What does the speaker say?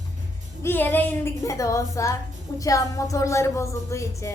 Bir yere indik ne de olsa. Uçağın motorları bozulduğu için.